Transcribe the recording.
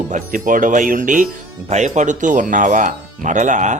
భక్తిపరుడవై ఉండి భయపడుతూ ఉన్నావా? మరలా.